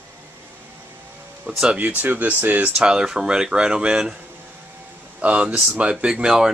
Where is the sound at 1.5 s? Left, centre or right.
Right.